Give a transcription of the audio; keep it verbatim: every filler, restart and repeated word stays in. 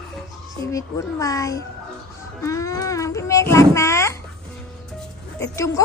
ชีวิตวุ่นวาย อืมพี่เมฆรักนะ แต่จุมก็